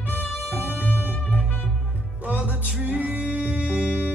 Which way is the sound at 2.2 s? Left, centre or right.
Right.